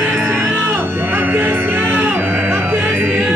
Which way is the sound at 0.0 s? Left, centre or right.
Right.